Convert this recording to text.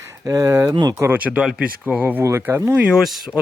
Ну, коротше, до альпійського вулика. Ну і ось.